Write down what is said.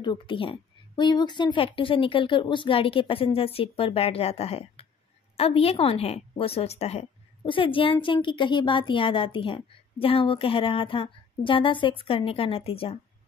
रुकती है। वही वुक्सिन फैक्ट्री से निकलकर उस गाड़ी के पैसेंजर सीट पर बैठ जाता है। अब ये कौन है, वो सोचता है। उसे जियान चेंग की कही बात याद आती है, जहां वो कह रहा था ज़्यादा सेक्स करने का नतीजा।